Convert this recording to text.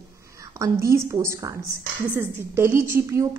On these postcards. This is the Delhi GPO.